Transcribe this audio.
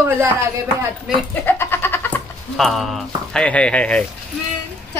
2000 आ गए भाई हाथ में। हाँ, है।